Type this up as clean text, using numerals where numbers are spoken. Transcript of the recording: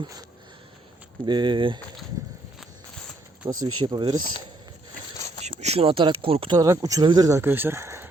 Nasıl bir şey yapabiliriz? Şimdi şunu atarak, korkutarak uçurabiliriz arkadaşlar.